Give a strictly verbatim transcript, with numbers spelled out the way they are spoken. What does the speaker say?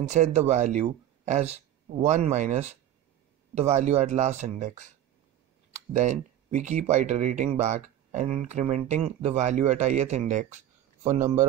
And set the value as one minus the value at last index. Then we keep iterating back and incrementing the value at ith index for number.